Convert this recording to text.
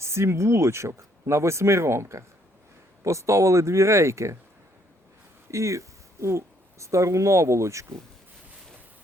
Сім вулочок на восьми рамках. Поставили дві рейки і у стару наволочку.